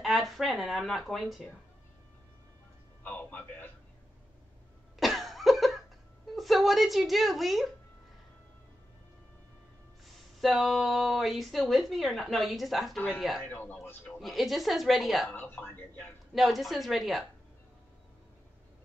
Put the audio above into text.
Add friend, and I'm not going to. Oh, my bad. So what did you do? Leave? So are you still with me or not? No, you just have to ready up. I don't know what's going on. It just says ready up. Hold on, I'll find you again. No, it just says ready up.